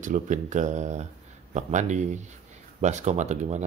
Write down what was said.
Celupin ke bak mandi, baskom atau gimana.